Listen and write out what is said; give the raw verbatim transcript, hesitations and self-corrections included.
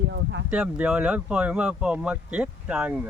เดียวค่ะ เต็มเดียวแล้วปล่อยมาพอมาเก็ตตัง